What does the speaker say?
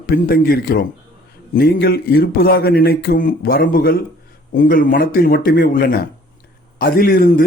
பின்தங்கியிருக்கிறோம். நீங்கள் இருப்பதாக நினைக்கும் வரம்புகள் உங்கள் மனத்தில் மட்டுமே உள்ளன. அதிலிருந்து.